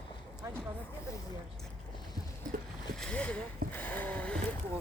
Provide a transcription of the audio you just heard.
Анечка, у нас нет резиночки? Нет, да? О,